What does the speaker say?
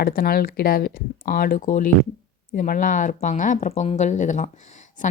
அடுத்த நாள் கிடா, ஆடு, கோழி இது மாதிரிலாம் அறுப்பாங்க. அப்புறம் பொங்கல் இதெல்லாம்.